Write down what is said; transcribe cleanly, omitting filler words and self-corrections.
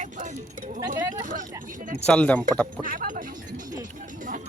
चाल द्या मग पटापट.